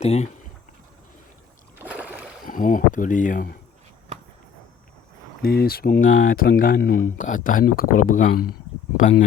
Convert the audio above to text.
Oh, tu dia. Ni Sungai Terengganu, ke atas nu ke Kuala Berang, Pangai.